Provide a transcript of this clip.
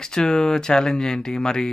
Next challenge ఏంటి మరి?